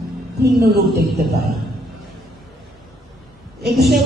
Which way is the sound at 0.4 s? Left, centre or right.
Right.